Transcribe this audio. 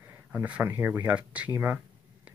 On the front here we have Tima.